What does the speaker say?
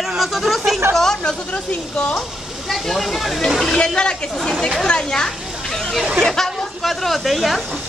Pero nosotros cinco, incluyendo a la que se siente extraña, llevamos 4 botellas.